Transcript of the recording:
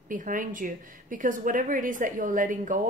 behind you, because whatever it is that you're letting go